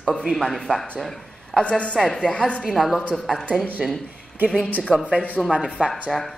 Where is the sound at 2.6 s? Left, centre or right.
Centre.